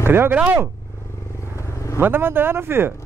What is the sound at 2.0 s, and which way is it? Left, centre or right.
Speech, right.